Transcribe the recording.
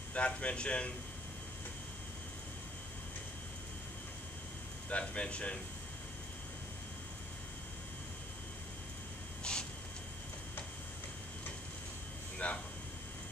That dimension, that dimension, and that one.